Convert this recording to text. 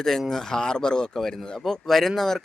തെങ്ങ് ഹാർബറും ഒക്കെ വരുന്നത്. അപ്പോൾ വരുന്നവർക്ക്